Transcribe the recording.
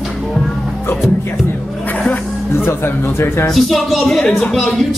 Is it still time in military time? It's a song called Hood. It's about you.